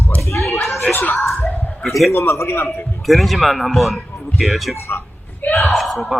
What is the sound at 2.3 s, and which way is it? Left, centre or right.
Speech, left.